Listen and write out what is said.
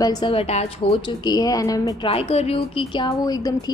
सब अटैच हो चुकी है एंड मैं ट्राई कर रही हूँ कि क्या वो एकदम ठीक।